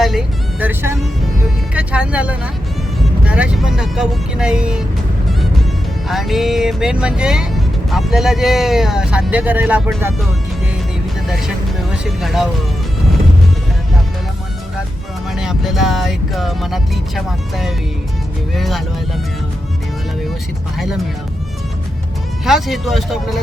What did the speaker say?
आली. दर्शन इतकं छान झालं ना, जराशी पण धक्काबुक्की नाही. आणि मेन म्हणजे आपल्याला जे साध्य करायला आपण जातो की जे देवीचं दर्शन व्यवस्थित घडावं, परत आपल्याला मनमुरादप्रमाणे आपल्याला एक मनातली इच्छा मागता यावी, म्हणजे वेळ घालवायला मिळावं, देवाला व्यवस्थित पाहायला मिळावं, ह्याच हेतू असतो आपल्याला.